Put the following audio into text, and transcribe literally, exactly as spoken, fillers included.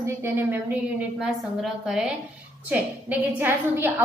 સુધી તેને મેમરી યુનિટમાં સંગ્રહ કરે છે. એટલે કે જ્યાં સુધી.